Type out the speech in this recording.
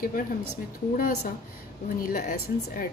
के बाद हम इसमें थोड़ा सा vanilla essence add.